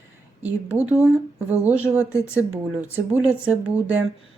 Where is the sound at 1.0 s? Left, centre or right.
Centre.